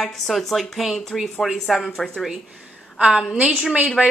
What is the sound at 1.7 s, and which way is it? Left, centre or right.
Speech, centre.